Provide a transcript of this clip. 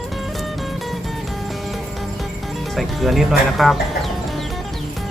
ใส่เกลือนิดหน่อยนะครับ